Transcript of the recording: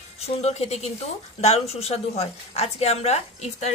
সুন্দর খেতে কিন্তু দারুণ সুস্বাদু হয়। আজকে আমরা ইফতার।